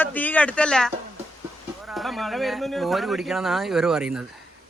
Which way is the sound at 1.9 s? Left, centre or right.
Centre.